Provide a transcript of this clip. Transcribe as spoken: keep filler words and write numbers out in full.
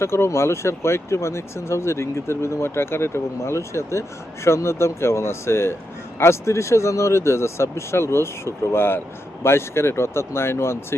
করবো মালয়েশিয়ার কয়েকটি মানি এক্সচেঞ্জ হাউসে রিঙ্গিতের বিনিময়ে টাকা রেট এবং মালয়েশিয়াতে স্বর্ণের দাম কেমন আছে। আজ তিরিশে জানুয়ারি দুই হাজার ছাব্বিশ সাল, রোজ শুক্রবার। বাইশ ক্যারেট অর্থাৎ nine one six.